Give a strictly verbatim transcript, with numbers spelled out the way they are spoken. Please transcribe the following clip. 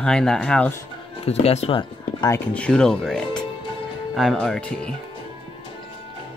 Behind that house, because guess what? I can shoot over it. I'm R T.